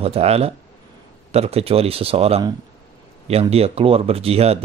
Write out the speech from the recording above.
Wa taala, terkecuali seseorang yang dia keluar berjihad.